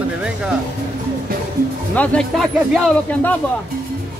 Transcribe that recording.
Venga. No aceptás que es fiado lo que andaba.